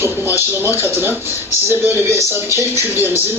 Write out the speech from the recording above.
Toplumu aşılamak adına size böyle bir Eshab-ı Kehf külliyemizin.